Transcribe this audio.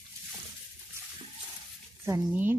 ส่วนนี้